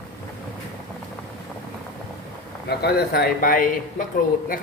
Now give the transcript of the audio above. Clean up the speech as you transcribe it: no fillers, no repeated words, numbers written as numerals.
แล้วก็จะใส่ใบมะกรูดนะ